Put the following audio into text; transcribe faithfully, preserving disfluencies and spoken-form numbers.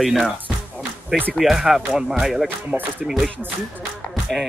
You now. Um, basically, I have on my electrical muscle stimulation suit, and